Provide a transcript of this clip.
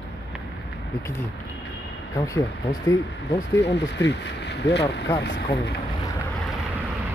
Ikidi, come here. Don't stay on the street. There are cars coming.